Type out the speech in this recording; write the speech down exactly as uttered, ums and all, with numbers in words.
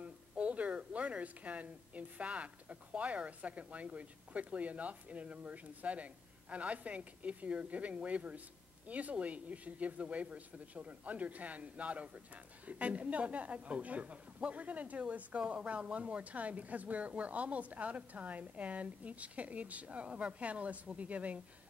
Older learners can, in fact, acquire a second language quickly enough in an immersion setting. And I think if you're giving waivers easily, you should give the waivers for the children under ten, not over ten. And no, no, I, Oh, sure. What we're gonna do is go around one more time because we're, we're almost out of time, and each, each of our panelists will be giving